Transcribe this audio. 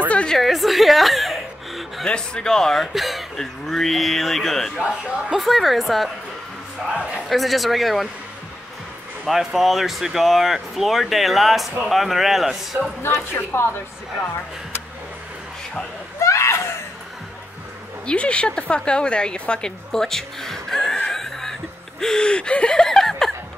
This one's yours, yeah. This cigar is really good. What flavor is that? Or is it just a regular one? My father's cigar, Flor de las Amarillas. Not your father's cigar. Shut up. You just shut the fuck over there, you fucking butch.